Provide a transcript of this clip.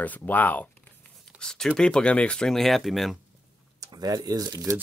Wow. Two people going to be extremely happy, man. That is good.